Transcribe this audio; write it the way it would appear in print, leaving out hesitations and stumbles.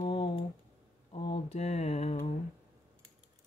All down.